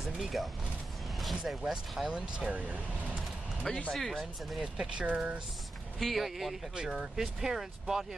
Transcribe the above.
Amigo. He's a West Highland Terrier. Are you serious? Friends, and then he has pictures. One picture. Wait, his parents bought him.